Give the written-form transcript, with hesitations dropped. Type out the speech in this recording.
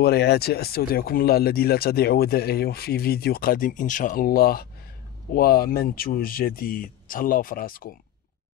ورعايته، استودعكم الله الذي لا تضيع ودائعه، في فيديو قادم ان شاء الله ومنتوج جديد. تهلاو في راسكم.